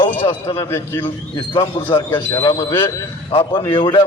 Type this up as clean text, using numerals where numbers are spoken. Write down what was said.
पाऊस असताना देखील इस्लामपूरसारख्या शहरामध्ये आपण एवढ्या.